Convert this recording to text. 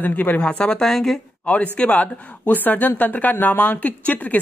की परिभाषा बताएंगे और इसके बाद उत्सर्जन तंत्र का नामांकित चित्र के।